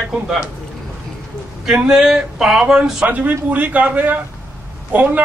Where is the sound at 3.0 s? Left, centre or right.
Right.